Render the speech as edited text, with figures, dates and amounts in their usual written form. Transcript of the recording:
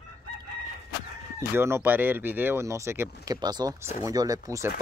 Yo no paré el video, no sé qué pasó. Según yo le puse